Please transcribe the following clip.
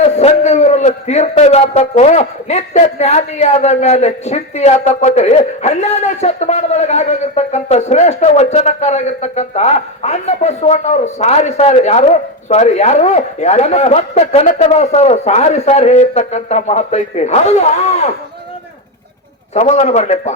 ಸಂಘವಿರಲು ತೀರ್ಥ ವ್ಯಾಪಕೋ, ನಿತ್ಯ ಜ್ಞಾನಿಯಾದ ಮೇಲೆ ಚಿಂತಿಯಾತಕೋ ಅಂತೇಳಿ 12ನೇ ಶತಮಾನದೊಳಗೆ ಆಗಾಗಿರ್ತಕ್ಕಂಥ ಶ್ರೇಷ್ಠ ವಚನಕಾರಾಗಿರ್ತಕ್ಕಂಥ ಅಣ್ಣ ಬಸವಣ್ಣವರು ಸಾರಿ ಸಾರಿ, ಯಾರು ಸಾರಿ ಯಾರು ಭಕ್ತ ಕನಕದಾಸರು ಸಾರಿ ಸಾರಿ ಹೇಳಿರ್ತಕ್ಕಂಥ ಮಾತೈತಿ. ಹೌದಾ? ಸಮಾಧಾನ ಬರ್ಲಿಪ್ಪ.